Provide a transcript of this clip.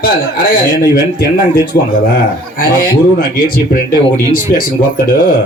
అడగాలి. నేను ఇవన్నీ తిన్నాక తెచ్చుకోను కదా. మా గురువు నాకు ఏం చెప్పాడంటే, ఒకటి ఇన్స్పెక్షన్ కొత్తాడు.